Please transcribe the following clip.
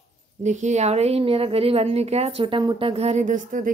देखिए और यही मेरा गरीब आदमी का छोटा मोटा घर है दोस्तों।